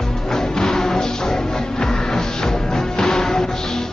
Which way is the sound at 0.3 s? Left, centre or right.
Centre.